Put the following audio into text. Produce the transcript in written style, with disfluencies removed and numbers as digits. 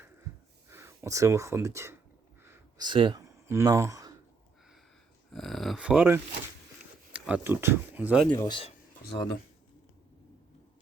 Оце виходить все на фари. А тут ззаді, ось позаду.